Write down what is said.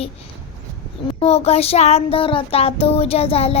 मोकाशी अंधार होता, आता उजा झाला.